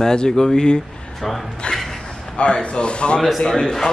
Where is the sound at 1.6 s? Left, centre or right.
Left.